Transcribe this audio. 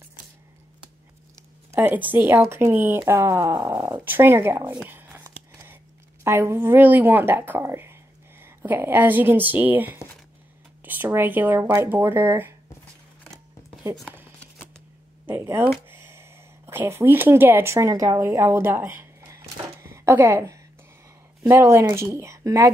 It's the Alcremie Trainer Gallery. I really want that card. Okay, as you can see, just a regular white border. There you go. Okay, if we can get a Trainer Gallery, I will die. Okay, Metal Energy,